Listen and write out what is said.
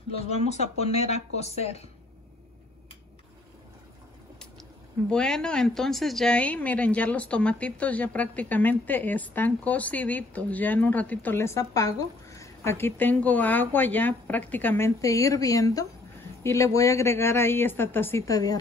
Los vamos a poner a cocer. Bueno, entonces ya ahí, miren, ya los tomatitos ya prácticamente están cociditos. Ya en un ratito les apago. Aquí tengo agua ya prácticamente hirviendo y le voy a agregar ahí esta tacita de